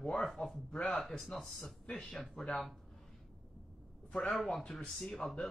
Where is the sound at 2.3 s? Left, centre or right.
Centre.